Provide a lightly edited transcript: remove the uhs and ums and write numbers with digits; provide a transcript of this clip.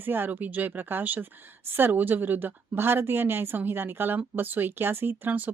આરોપી જયપ્રકાશ સરોજ વિરુદ્ધ ભારતીય ન્યાય સંહિતાની કલમ 281, 300.